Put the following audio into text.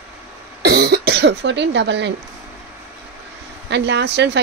1499. And last and